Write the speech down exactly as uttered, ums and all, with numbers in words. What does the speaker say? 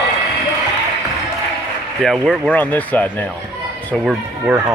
Yeah, we're we're on this side now, so we're we're home.